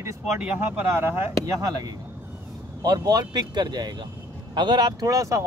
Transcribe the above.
Spot यहाँ पर आ रहा है, यहाँ लगेगा और बॉल पिक कर जाएगा। अगर आप थोड़ा सा।